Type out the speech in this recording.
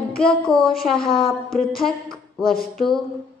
खड्गकोशः पृथक् वस्तु।